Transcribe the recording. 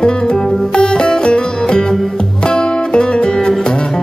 (no speech)